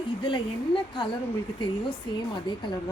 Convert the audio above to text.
இதில் என்ன கலர் உங்களுக்கு தெரியுதோ சேம் அதே கலர்.